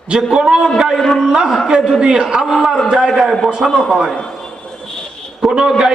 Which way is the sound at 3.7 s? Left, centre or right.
Centre.